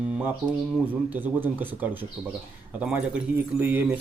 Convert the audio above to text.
माप मोजून त्याचं वजन कसं काढू शकतो बघा. आता माझ्याकडे ही एक MS.